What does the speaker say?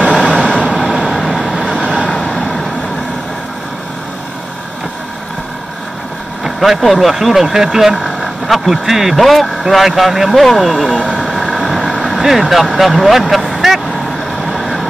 Lai pawh ruah sur lo se chuan a khut chi bawk lai kha nia maw chi tak tak ruah an tak sek.